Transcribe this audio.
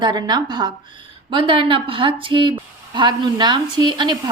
બંધારણના ભાગ છે, ભાગનું નામ છે અને.